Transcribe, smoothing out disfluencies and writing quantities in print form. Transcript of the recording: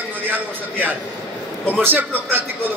No diálogo social. Como exemplo práctico do